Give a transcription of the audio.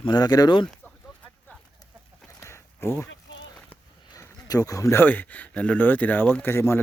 Malalaki daw doon. Oh. Chokom daw eh. Nandun daw, tinawag kasi.